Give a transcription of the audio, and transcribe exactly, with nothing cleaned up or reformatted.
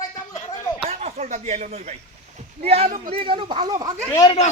অসলটা দিয়ে এলো নই ভাই, নিয়ে আলু নিয়ে গেল ভালো ভাগে।